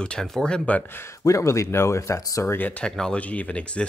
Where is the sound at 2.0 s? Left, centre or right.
Left.